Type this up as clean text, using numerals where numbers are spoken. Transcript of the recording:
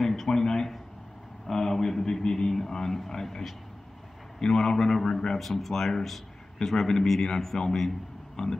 29th, we have the big meeting on, you know what, I'll run over and grab some flyers because we're having a meeting on filming on the